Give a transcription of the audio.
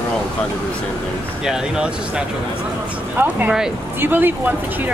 Kind of do the same thing. Yeah, you know, it's just natural instincts. Okay. Right. Do you believe once a cheater,